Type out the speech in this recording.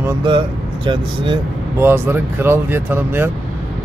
Zamanda kendisini Boğazların Kralı diye tanımlayan.